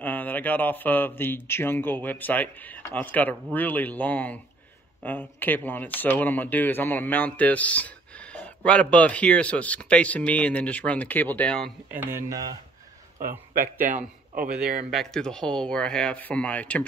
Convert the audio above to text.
that I got off of the Juenke website. It's got a really long cable on it. So what I'm gonna do is I'm gonna mount this right above here so it's facing me, and then just run the cable down and then back down over there and back through the hole where I have for my